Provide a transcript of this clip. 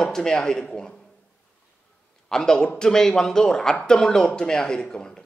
ஒற்றுமையாக இருக்கணும். அந்த ஒற்றுமை வந்து ஒரு அர்த்தமுள்ள ஒற்றுமையாக இருக்க வேண்டும்.